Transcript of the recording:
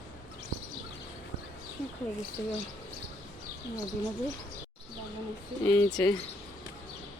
ঠিক হয়ে গেছে। এই যে।